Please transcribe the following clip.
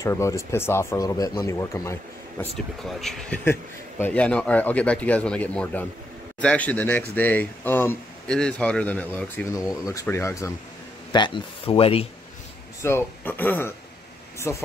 Turbo just piss off for a little bit and let me work on my stupid clutch. But yeah, no, all right, I'll get back to you guys when I get more done. It's actually the next day. It is hotter than it looks, even though it looks pretty hot because I'm fat and sweaty. So, so far.